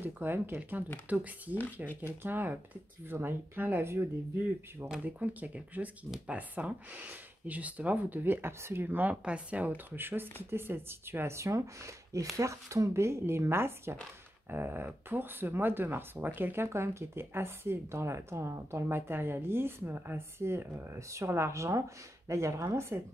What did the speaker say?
De quand même quelqu'un de toxique, quelqu'un peut-être qui vous en a mis plein la vue au début, et puis vous vous rendez compte qu'il y a quelque chose qui n'est pas sain. Et justement, vous devez absolument passer à autre chose, quitter cette situation et faire tomber les masques pour ce mois de mars. On voit quelqu'un quand même qui était assez dans le matérialisme, assez sur l'argent. Là, il y a vraiment cette